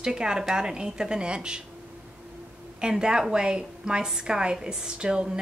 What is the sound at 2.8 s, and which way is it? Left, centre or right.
A woman's voice, centre.